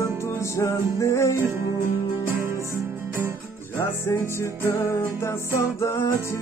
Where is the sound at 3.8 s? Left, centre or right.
Left.